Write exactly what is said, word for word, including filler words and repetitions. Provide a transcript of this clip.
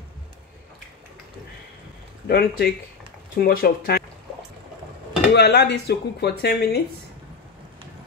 Don't take too much of time. We will allow this to cook for ten minutes.